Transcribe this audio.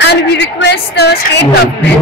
And we request the state government.